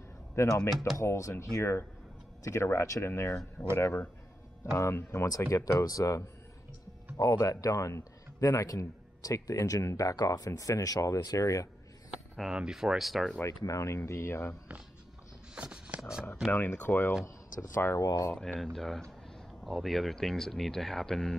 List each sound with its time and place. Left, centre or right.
0.5 s speech: centre
1.0 s speech: left
1.4 s speech: left
4.7 s a man's voice: left
12.1 s a sound: centre
12.5 s speech: centre
13.4 s speech: left
15.5 s a sound: centre
16.5 s speech: left
18.0 s speech: left
18.6 s speech: centre